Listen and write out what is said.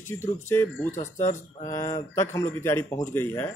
निश्चित रूप से बूथ स्तर तक हम लोग की तैयारी पहुंच गई है।